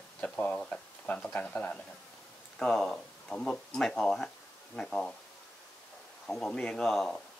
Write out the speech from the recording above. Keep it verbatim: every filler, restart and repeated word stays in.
จะพอกับความต้องการของตลาดไหมครับ ก็ผมว่าไม่พอฮะไม่พอ ของผมเองก็